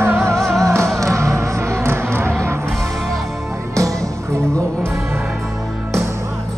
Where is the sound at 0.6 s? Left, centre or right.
Right.